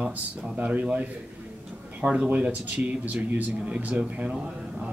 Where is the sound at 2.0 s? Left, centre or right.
Centre.